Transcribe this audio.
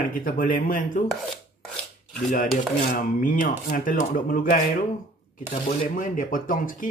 Kita buat lemon tu, bila dia punya minyak dengan telur duk melugai tu, kita buat lemon, dia potong sikit.